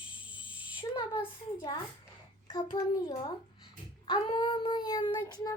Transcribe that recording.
Şuna basınca kapanıyor. Ama onun yanındakine